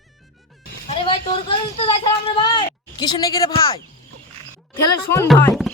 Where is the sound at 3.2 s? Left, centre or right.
Centre.